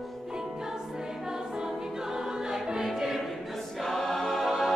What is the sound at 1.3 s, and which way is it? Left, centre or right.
Choir, right.